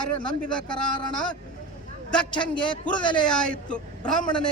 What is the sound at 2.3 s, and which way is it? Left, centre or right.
Speech, centre.